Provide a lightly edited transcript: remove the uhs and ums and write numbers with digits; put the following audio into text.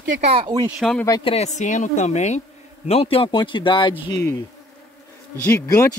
Porque o enxame vai crescendo também. Não tem uma quantidade gigante.